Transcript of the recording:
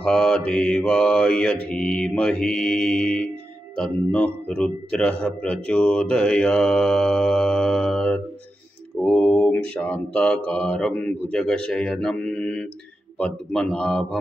महादेवाय धीमहि तन्नो रुद्रः प्रचोदयात्। ॐ शान्ताकारं भुजगशयनं पद्मनाभं।